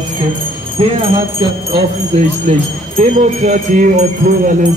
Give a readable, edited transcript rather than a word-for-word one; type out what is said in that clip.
Der hat ganz offensichtlich Demokratie und Pluralismus.